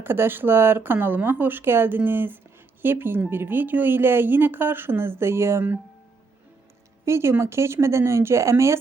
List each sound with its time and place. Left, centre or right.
0.0 s speech: right
7.0 s speech: right